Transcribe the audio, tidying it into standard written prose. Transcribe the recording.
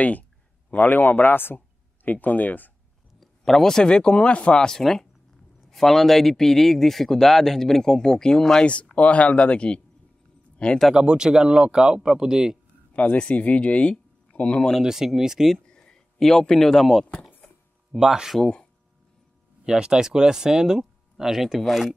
Aí. Valeu, um abraço, fique com Deus. Para você ver como não é fácil, né? Falando aí de perigo, dificuldade, a gente brincou um pouquinho, mas olha a realidade aqui. A gente acabou de chegar no local para poder fazer esse vídeo aí, comemorando os 5 mil inscritos. E olha o pneu da moto. Baixou. Já está escurecendo. A gente vai